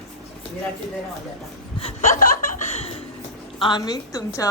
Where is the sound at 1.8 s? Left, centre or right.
Left.